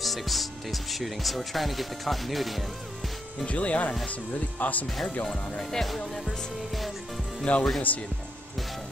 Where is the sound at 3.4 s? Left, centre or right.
Left.